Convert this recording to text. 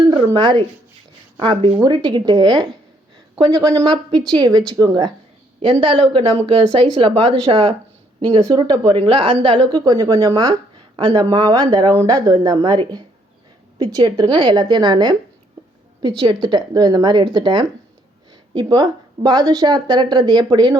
Cylinder மாதிரி அப்படி உருட்டிக்கிட்டு கொஞ்சம் கொஞ்சமாக பிச்சு வச்சுக்கோங்க. எந்த அளவுக்கு நமக்கு சைஸில் பாதுஷா நீங்கள் சுருட்ட போகிறீங்களோ அந்த அளவுக்கு கொஞ்சம் கொஞ்சமாக அந்த மாவை அந்த ரவுண்டாக அது இந்த மாதிரி பிச்சு எடுத்துருங்க. எல்லாத்தையும் நான் பிச்சு எடுத்துட்டேன். இதோ இந்த மாதிரி எடுத்துட்டேன். இப்போது பாதுஷா திரட்டுறது எப்படின்னு.